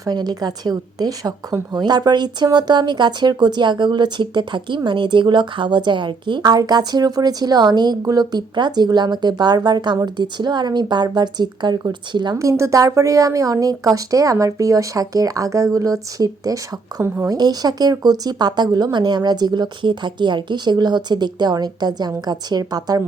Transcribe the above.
Finally গাছে উঠতে সক্ষম হই। তারপর ইচ্ছে মতো আমি গাছের কচি আগাগুলো ছিঁড়তে থাকি, মানে যেগুলো খাওয়া যায় আর কি। আর গাছের উপরে ছিল অনেকগুলো পিঁপড়া, যেগুলো আমাকে বারবার কামড় দিচ্ছিল আর আমি বারবার চিৎকার করছিলাম। কিন্তু তারপরে আমি অনেক কষ্টে আমার প্রিয় শাকের আগাগুলো ছিঁড়তে সক্ষম হই। এই শাকের কচি পাতাগুলো, মানে আমরা যেগুলো খেয়ে থাকি আর কি, সেগুলো হচ্ছে দেখতে অনেকটা জাম গাছের পাতার।